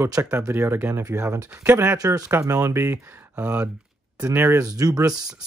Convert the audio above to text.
Go check that video out again if you haven't. Kevin Hatcher, Scott Mellanby, Denarius Zubrus,